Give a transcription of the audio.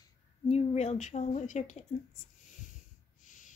You real chill with your kittens.